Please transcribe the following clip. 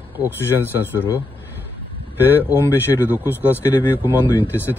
Oksijen sensörü. P1559 gaz kelebeği kumanda ünitesi.